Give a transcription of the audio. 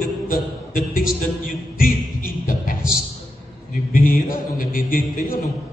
The things that you did in the past. Di bihira, nung nag-date kayo, nung